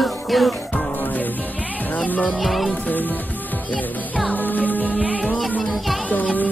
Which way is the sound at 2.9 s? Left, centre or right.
Left.